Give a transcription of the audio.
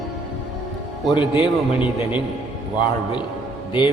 ஒரு தேவ மனிதனின் வாழ்வில்.